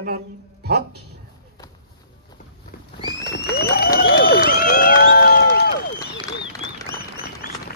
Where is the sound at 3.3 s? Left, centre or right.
Left.